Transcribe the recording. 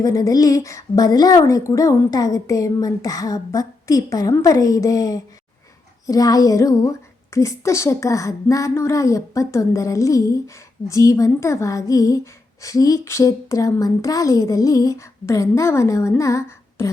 ಜೀವನದಲ್ಲಿ ಬದಲಾವಣೆ ಕೂಡ ಉಂಟಾಗುತ್ತೆ ಎಂಬಂತಹ ಭಕ್ತಿ ಪರಂಪರೆ ಇದೆ. ರಾಯರು ಕ್ರಿಸ್ತಶಕ 1671ರಲ್ಲಿ ಜೀವಂತವಾಗಿ ಶ್ರೀ ಕ್ಷೇತ್ರ ಮಂತ್ರಾಲಯದಲ್ಲಿ ಬೃಂದಾವನವನ್ನು.